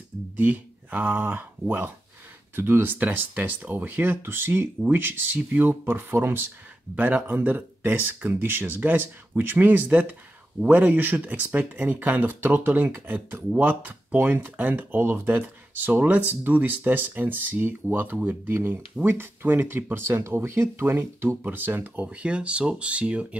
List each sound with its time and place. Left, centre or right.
0.4 s speech: centre